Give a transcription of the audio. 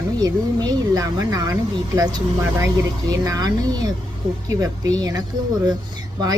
எதுவுமே இல்லாமல் நானும் வீட்டில் சும்மா தான் இருக்கேன். நானும் கொக்கி வைப்பேன். எனக்கு ஒரு வாய்.